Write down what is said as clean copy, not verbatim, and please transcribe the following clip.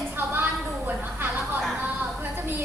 ชาวบ้านดูอะนะคะละครก็จะมี